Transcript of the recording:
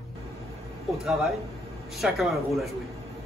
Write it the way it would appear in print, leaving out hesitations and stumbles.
Au travail, chacun a un rôle à jouer.